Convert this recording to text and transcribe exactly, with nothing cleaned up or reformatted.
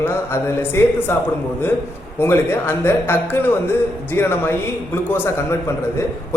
அதில் சேர்த்து சாப்பிடும்போது உங்களுக்கு அந்த டக்குன்னு வந்து ஜீரணமாகி குளுக்கோஸாக கன்வெர்ட் பண்ணுறது.